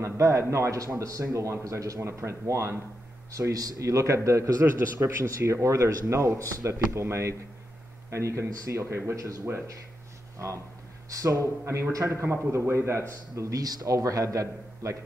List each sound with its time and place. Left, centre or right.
0.0 s a man's voice: right
2.0 s a man's voice: right
8.5 s a man's voice: right
11.1 s speech: right
11.6 s a man's voice: right